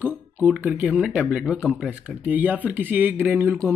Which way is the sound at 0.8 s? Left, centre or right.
Centre.